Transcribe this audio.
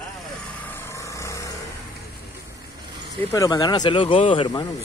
Sí, pero mandaron a hacer los godos, hermano.